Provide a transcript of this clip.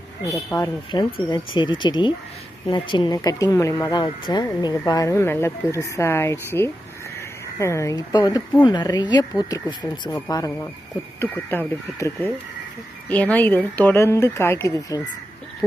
இங்கே பாருங்கள் ஃப்ரெண்ட்ஸ், இதுதான் செரி செடி. நான் சின்ன கட்டிங் மூலிமா தான் வச்சேன். நீங்கள் பாருங்கள், நல்லா பெருசாக ஆயிடுச்சு. இப்போ வந்து பூ நிறைய பூத்துருக்கு ஃப்ரெண்ட்ஸுங்க. பாருங்களேன், கொத்து கொத்தாக அப்படி பூத்துருக்கு. ஏன்னா இது வந்து தொடர்ந்து காய்க்குது ஃப்ரெண்ட்ஸ். பூ.